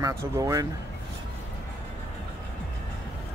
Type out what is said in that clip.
Mats will go in.